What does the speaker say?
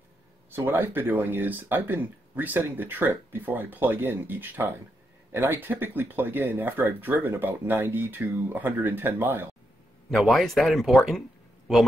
So what I've been doing is I've been resetting the trip before I plug in each time. And I typically plug in after I've driven about 90 to 110 miles. Now, why is that important? Well,